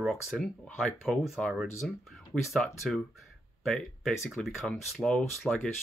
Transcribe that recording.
Thyroxine, hypothyroidism, we start to basically become slow, sluggish.